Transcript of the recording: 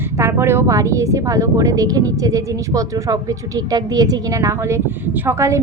তারপরে ও বাড়ি এসে ভালো করে দেখে নিচ্ছে যে জিনিসপত্র সব কিছু ঠিকঠাক দিয়েছে কিনা, না হলে সকালে।